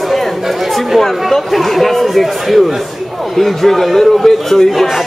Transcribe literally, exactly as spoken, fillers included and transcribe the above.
Ti Paul, that's his excuse. He drink a little bit so he could.